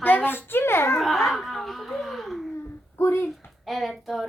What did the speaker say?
Hayvan. Dövüşçü mü? Goril. Evet, doğru.